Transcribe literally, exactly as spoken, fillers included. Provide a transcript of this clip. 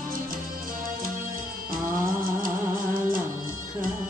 Alangkah.